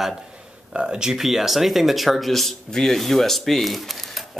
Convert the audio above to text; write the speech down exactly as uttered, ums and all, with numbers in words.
uh, G P S, anything that charges via U S B.